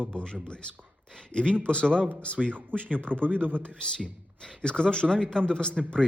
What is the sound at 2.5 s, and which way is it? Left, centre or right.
Speech, right.